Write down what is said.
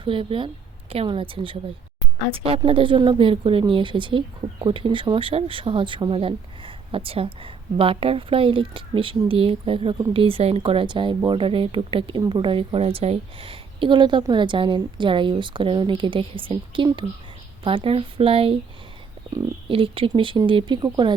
Everyone, কেমন আছেন সবাই? আজকে আপনাদের জন্য বের করে নিয়ে এসেছি খুব কঠিন সমস্যার সহজ সমাধান। আচ্ছা, butterfly electric machine দিয়ে কয়েক রকম ডিজাইন করা যায়, বর্ডারে টুকটাক এমব্রয়ডারি করা যায়, এগুলো তো আপনারা জানেন, যারা ইউজ করেন অনেকে দেখেছেন। কিন্তু butterfly electric machine দিয়ে পিকো করা।